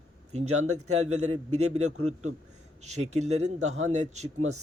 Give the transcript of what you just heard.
Fincandaki telveleri bile bile kuruttum. Şekillerin daha net çıkması.